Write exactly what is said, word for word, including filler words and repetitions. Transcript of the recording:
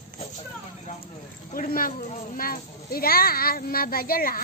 ఇప్పుడు మా మా ఇక్కడ మా బజార్లో.